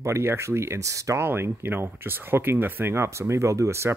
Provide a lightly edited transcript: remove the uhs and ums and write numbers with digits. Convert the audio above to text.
Actually installing, you know, just hooking the thing up. So maybe I'll do a separate.